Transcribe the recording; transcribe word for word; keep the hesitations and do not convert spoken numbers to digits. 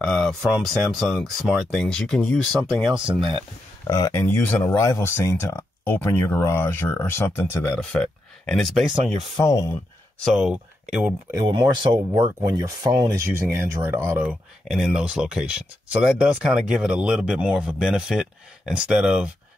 uh, from Samsung SmartThings, you can use something else in that, uh, and use an arrival scene to open your garage or, or something to that effect. And it's based on your phone, so it will, it will more so work when your phone is using Android Auto and in those locations. So that does kind of give it a little bit more of a benefit instead of